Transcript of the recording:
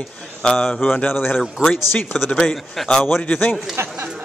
Who undoubtedly had a great seat for the debate. What did you think?